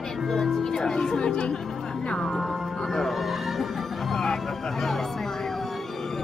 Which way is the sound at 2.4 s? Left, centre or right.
Centre.